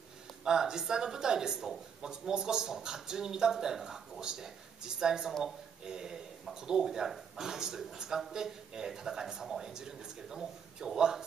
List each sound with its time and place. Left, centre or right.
0.4 s speech: centre
11.0 s speech: centre